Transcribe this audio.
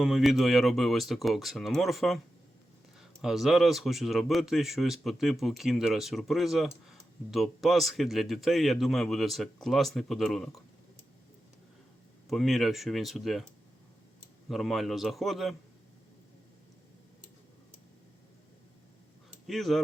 Відео я робив ось такого ксеноморфа. А зараз хочу зробити щось по типу кіндера сюрприза до Пасхи для дітей. Я думаю, буде це класний подарунок. Поміряв, що він сюди нормально заходить. І зараз.